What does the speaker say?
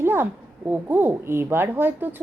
ওগো, এবার হয়তো।